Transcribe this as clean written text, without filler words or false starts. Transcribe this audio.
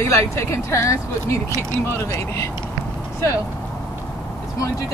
They like taking turns with me to keep me motivated. So, just wanted you